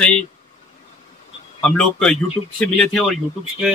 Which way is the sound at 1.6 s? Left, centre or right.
Centre.